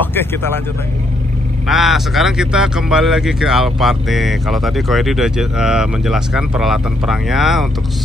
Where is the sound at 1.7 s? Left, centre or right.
Centre.